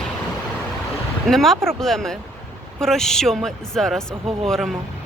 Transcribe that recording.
Нема проблеми, про що ми зараз говоримо?